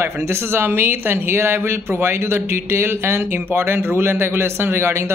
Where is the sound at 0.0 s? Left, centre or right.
Right.